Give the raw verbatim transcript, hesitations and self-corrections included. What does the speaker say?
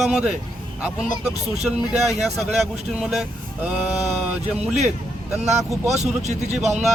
मध्ये आपण बघतो, सोशल मीडिया ह्या सगळ्या गोष्टींमुळे अ, जे मुली आहेत त्यांना खूप असुरक्षितेची भावना.